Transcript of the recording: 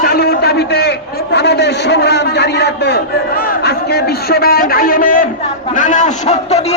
চালুর দাবিতে আমাদের সংগ্রাম জারি রাখবো। আজকে বিশ্বব্যাংক, IMF নানা শর্ত দিয়ে।